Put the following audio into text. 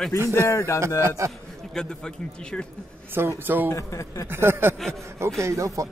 Been there, done that. Got the fucking t-shirt. So, okay, no.